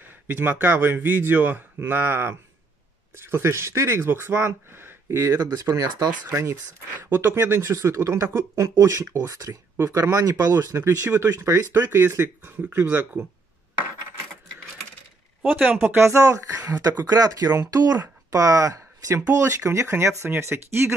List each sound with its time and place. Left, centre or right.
0.0 s speech: right
5.3 s speech: right
7.7 s speech: right
11.7 s speech: right
15.4 s speech: right
17.0 s speech: right